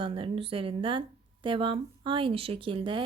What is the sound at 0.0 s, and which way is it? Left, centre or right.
Speech, right.